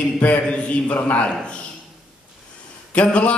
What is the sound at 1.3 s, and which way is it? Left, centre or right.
Speech, centre.